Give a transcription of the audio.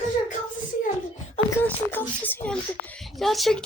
Arkadaşlar, kapı sesi geldi. Arkadaşlar, kapı sesi geldi. Gerçekten.